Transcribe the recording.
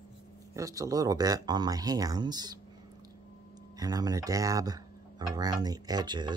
Just a little bit on my hands. And I'm going to dab around the edges.